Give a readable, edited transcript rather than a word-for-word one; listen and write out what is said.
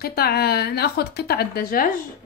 نأخذ قطع الدجاج.